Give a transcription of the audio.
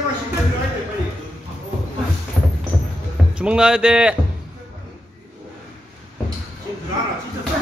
주먹 나와야 돼.